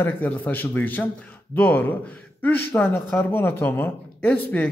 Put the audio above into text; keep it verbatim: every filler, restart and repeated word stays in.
Karakteri taşıdığı için doğru. üç tane karbon atomu S P.